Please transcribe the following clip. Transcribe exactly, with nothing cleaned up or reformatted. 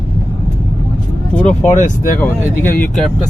পুরো ফরেস্ট দেখো, এদিকে ইউক্যালিপটাস।